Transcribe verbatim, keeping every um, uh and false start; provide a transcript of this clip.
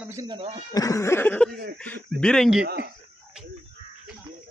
பீரங்கி.